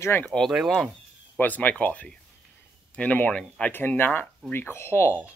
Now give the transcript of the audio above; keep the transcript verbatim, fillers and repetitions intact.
Drank all day long was my coffee in the morning. I cannot recall.